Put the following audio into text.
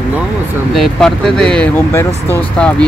De parte de bomberos todo estaba bien.